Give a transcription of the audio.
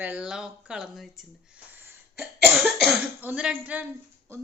വെള്ളമൊക്കെ അളന്ന് വെച്ചിട്ടുണ്ട്. ഒന്ന് രണ്ട്.